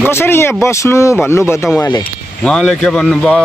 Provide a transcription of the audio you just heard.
कसरी यहाँ बस्नु भन्नुभयो त उहाँले? उहाँले के भन्नुभयो?